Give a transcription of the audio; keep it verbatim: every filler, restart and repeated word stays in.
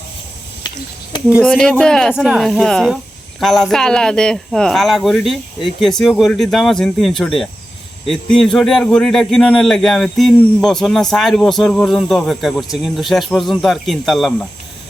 ঘড়ি তো আছে না, হ্যাঁ। কেসিও, কালা যে কালা দে, হ্যাঁ। কালা গড়িটি, এই কেসিও গড়িটির দাম আছে তিনশো টাকা। এই তিনশো টাকার গড়িটা কিনানোর লাগে আমি তিন বছর না চার বছর পর্যন্ত অপেক্ষা করছি, কিন্তু শেষ পর্যন্ত আর কিনতে পারলাম না।